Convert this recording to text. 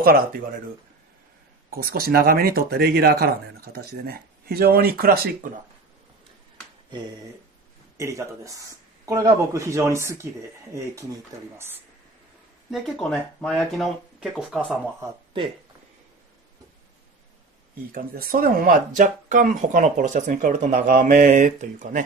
カラーと言われる、こう少し長めに取ったレギュラーカラーのような形でね、非常にクラシックな、襟型です。これが僕非常に好きで、気に入っております。で、結構ね、前開きの結構深さもあって、いい感じです。それでもまあ若干他のポロシャツに比べると長めというかね。